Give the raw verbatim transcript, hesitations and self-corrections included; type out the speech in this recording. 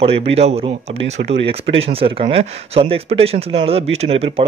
படம் எப்படிடா வரும் அப்படின்னு சொல்லிட்டு ஒரு எக்ஸ்பெக்டேஷன்ஸ் இருக்காங்க. ஸோ அந்த எக்ஸ்பெக்டேஷன்ஸ்னால தான் பீஸ்ட் நிறைய பேர் படம்.